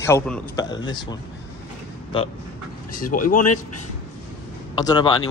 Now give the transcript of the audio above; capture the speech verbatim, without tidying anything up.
The old one looks better than this one. But this is what he wanted. I don't know about anyone.